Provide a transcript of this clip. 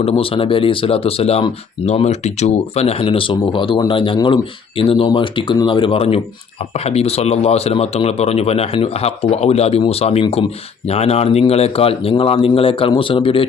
മൂസ നബി അലൈഹി സ്വലാത്തു വസ്സലാം നോമനുഷ്ഠിച്ചു. ഫനഹ്നു നസുമുഹു, അതുകൊണ്ടാണ് ഞങ്ങളും ഇന്ന് നോമനുഷ്ഠിക്കുന്നതെന്ന് അവർ പറഞ്ഞു. അപ്പം ഹബീബ് സല്ലല്ലാഹു അലൈഹി വസല്ലം തങ്ങൾ പറഞ്ഞു, ഫനഹ്നു അഹഖു വ ഔലാ ബി മൂസ മിൻകും, ഞങ്ങളാണ് നിങ്ങളെക്കാൾ മൂസ നബിയുടെ.